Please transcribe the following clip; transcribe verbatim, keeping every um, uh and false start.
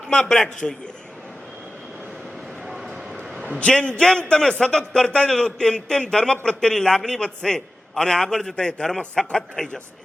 માં બ્રેક જોઈએ. જેમ જેમ તમે સતત કરતા જશો તેમ તેમ ધર્મ પ્રત્યેની લાગણી વધશે અને આગળ જતા એ ધર્મ સખત થઈ જશે.